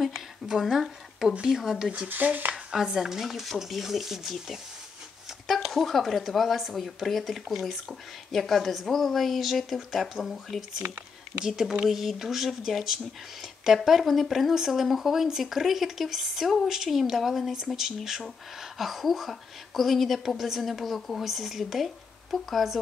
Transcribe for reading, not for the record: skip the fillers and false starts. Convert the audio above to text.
Вона побігла до дітей, а за нею побігли і діти. Так Хуха врятувала свою приятельку Лиску, яка дозволила їй жити в теплому хлівці. Діти були їй дуже вдячні. Тепер вони приносили моховинці крихітки всього, що їм давали найсмачнішого. А Хуха, коли ніде поблизу не було когось із людей, показувала.